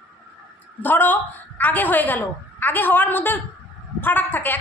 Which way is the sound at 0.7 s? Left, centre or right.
Left.